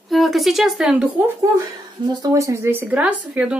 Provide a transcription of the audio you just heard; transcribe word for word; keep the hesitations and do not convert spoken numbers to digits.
Так, а сейчас ставим духовку на сто восемьдесят — двести градусов. Я думаю,